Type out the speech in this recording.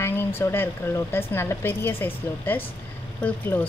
ஹேங்கிங்ஸோடு இருக்கிற லோட்டஸ், நல்ல பெரிய size lotus, full close.